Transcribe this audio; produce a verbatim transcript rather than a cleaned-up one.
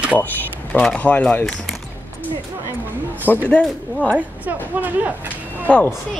Bosh. Right, highlighters. No, not M ones. What did they? Why? So I want to look. Oh. See.